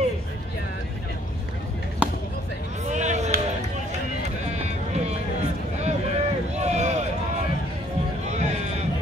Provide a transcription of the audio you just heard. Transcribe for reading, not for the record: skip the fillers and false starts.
Yeah, no. No thanks.